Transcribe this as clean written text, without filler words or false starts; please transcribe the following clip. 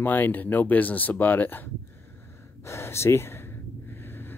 Mind no business about it. See?